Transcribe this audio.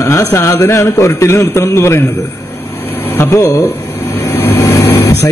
ആ സാധനമാണ് കൊരട്ടിയിൽ നിർത്തണം എന്ന് പറയുന്നത്. അപ്പോ.